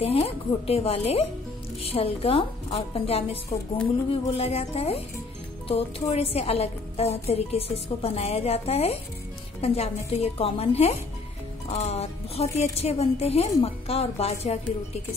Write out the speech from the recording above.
हैं घोटे वाले शलगम, और पंजाब में इसको गोंगलू भी बोला जाता है। तो थोड़े से अलग तरीके से इसको बनाया जाता है। पंजाब में तो ये कॉमन है और बहुत ही अच्छे बनते हैं मक्का और बाजरा की रोटी के।